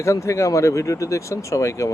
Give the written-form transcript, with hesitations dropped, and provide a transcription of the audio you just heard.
এখান থেকে আমার এই ভিডিওটি দেখছেন সবাইকে।